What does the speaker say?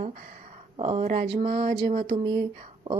राजमा जेव्हा तुम्ही